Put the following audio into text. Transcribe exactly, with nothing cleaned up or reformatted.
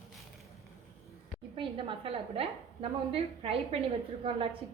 இப்போ இந்த மசாலா கூட நம்ம வந்து ஃப்ரை பண்ணி வச்சுருக்கோம்ல.